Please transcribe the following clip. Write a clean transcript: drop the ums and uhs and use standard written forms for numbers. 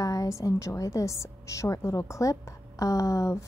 Guys, enjoy this short little clip of